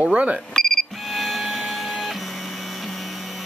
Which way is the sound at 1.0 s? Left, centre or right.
Centre.